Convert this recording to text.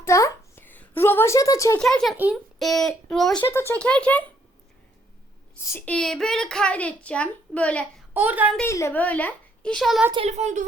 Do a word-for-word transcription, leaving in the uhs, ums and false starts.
Da rovaşata çekerken in, e, rovaşata çekerken e, böyle kaydedeceğim. Böyle oradan değil de böyle. İnşallah telefon.